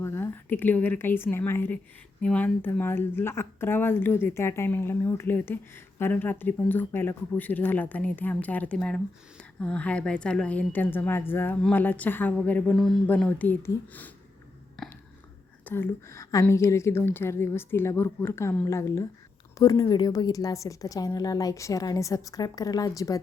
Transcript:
बघा, टिकली वगैरे काहीच नाही, माहेर निवांत. मला 11 वाजले होते त्या टायमिंगला मी उठले होते, कारण रात्री पण झोपायला खूप उशीर झाला होता. आणि इथे आमच्या आरती madam hi bye चालू आहे आणि त्यांचं माझा मला चहा वगैरे बनवते ती चालू. आम्ही गेलो की 2-4 दिवस तिला भरपूर काम लागलं. पूर्ण व्हिडिओ बघितला असेल तर चॅनलला लाईक, शेअर आणि सबस्क्राईब करायला अजिबात.